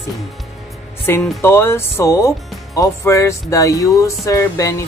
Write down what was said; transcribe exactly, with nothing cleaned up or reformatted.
Cinthol soap offers the user benefit.